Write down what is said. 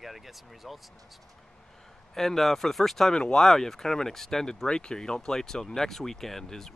Got to get some results in this. And for the first time in a while, you have kind of an extended break here. You don't play till next weekend.